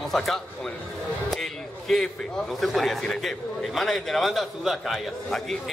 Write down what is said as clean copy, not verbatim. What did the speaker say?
Estamos acá con el jefe, no se podría decir el jefe, el manager de la banda Sudakaya, aquí.